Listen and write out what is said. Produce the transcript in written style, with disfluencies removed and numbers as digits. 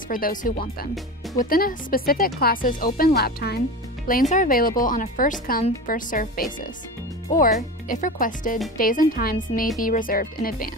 For those who want them. Within a specific class's open lap time, lanes are available on a first-come, first-served basis, or, if requested, days and times may be reserved in advance.